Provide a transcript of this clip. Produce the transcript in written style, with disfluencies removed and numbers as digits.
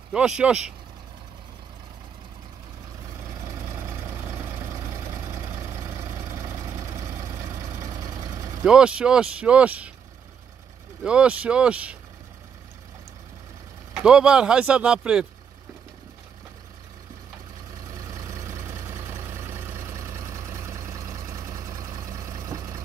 Još, još. Još, još, još. Još, još. Dobar, haj sad naprijed.